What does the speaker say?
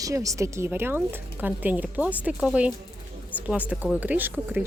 Ще ось такий варіант. Контейнер пластиковий, з пластиковою кришкою.